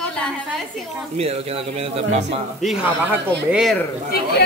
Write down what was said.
Mira lo que anda comiendo esta papá. Hija, vas a comer.